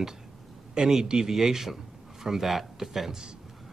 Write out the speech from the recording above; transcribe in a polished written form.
Any deviation from that defense.